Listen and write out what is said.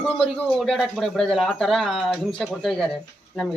ಮರಿಗೂ ಓಡಾಡಕ್ಕೆ ಬಿಡೋದಿಲ್ಲ, ಆ ಥರ ಹಿಂಸೆ ಕೊಡ್ತಾ ಇದ್ದಾರೆ ನಮಗೆ.